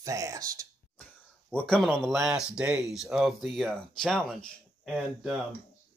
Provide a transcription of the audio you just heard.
Fast. We're coming on the last days of the challenge, and